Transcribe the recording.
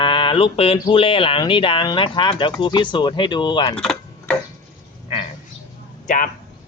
ลูกปืนผู้เล่หลังนี่ดังนะครับ เดี๋ยวครูพิสูจน์ให้ดูก่อน จับ